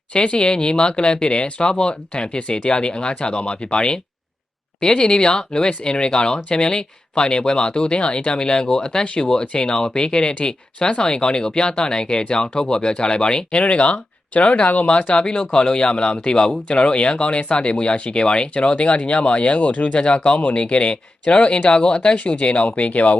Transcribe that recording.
ချဲဆီရဲ့ညီမကလပ်ဖြစ်တဲ့ Strasbourg ထံဖြစ်စေတရားသည်အငှားချသွားမှာဖြစ်ပါတယ်။ PSG နည်းပြ Luis Enrique ကတော့ Champions League Final ပွဲမှာသူ့အသင်းဟာ Inter Milan ကိုအသက်ရှူဖို့အချိန်တောင်မပေးခဲ့တဲ့အထိစွမ်းဆောင်ရည်ကောင်းတွေကိုပြသနိုင်ခဲ့ကြောင်းထုတ်ဖော်ပြောကြားလိုက်ပါတယ်။ Enrique ကကျွန်တော်တို့ဒါကို masterpiece လို့ခေါ်လို့ရမလားမသိပါဘူး။ကျွန်တော်တို့အရမ်းကောင်းတဲ့စတင်မှုရရှိခဲ့ပါတယ်။ကျွန်တော်တို့အသင်းကဒီညမှာအရမ်းကိုထူးထူးခြားခြားကောင်းမွန်နေခဲ့တယ်။ကျွန်တော်တို့အင်တာကိုအသက်ရှူချိန်တောင်မပေးခဲ့ပါဘူး။